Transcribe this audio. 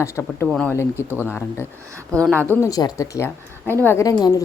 നഷ്ടപ്പെട്ടു പോകണ പോലെ എനിക്ക് തോന്നാറുണ്ട്. അപ്പോൾ അതുകൊണ്ട് അതൊന്നും ചേർത്തിട്ടില്ല. അതിന് പകരം ഞാനൊരു